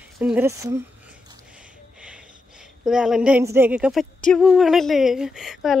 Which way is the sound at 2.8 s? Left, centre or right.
Centre.